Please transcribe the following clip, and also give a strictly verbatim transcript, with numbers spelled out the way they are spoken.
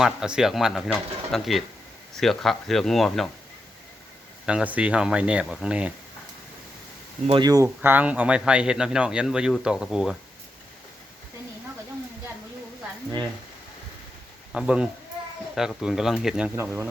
มัดเอาเสือกมัดเอาพี่น้องสังเกตเสือกขะเสือกงัวพี่น้อง สังกะสีเฮาไม้แนบเอาข้างใน บ่อยู่ค้างเอาไม้ไผ่เฮ็ดนะพี่น้องยันบ่อยู่ตอกตะปูกะ แต่นี่เฮาก็ยังยันบ่อยู่คือกัน นี่ มาเบิ่ง ตาการ์ตูนกำลังเฮ็ดหยังพี่น้องไปเบิ่ง.